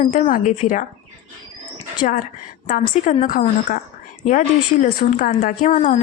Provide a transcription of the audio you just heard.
नंतर मागे फिरा. 4. तामसिक अन्न खाऊ नका. या दिवशी लसूण, कांदा किंवा नॉन.